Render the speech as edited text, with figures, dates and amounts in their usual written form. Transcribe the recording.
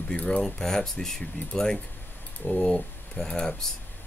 Be wrong. Perhaps this should be blank, or perhaps